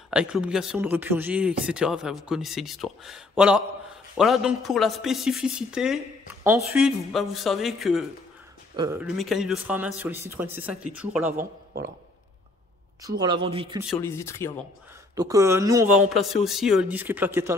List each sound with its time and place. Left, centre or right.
0.1 s speech: centre
11.3 s speech: right
13.2 s speech: centre
13.8 s speech: centre
15.1 s speech: centre